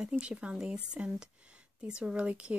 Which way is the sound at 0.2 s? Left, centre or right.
Right.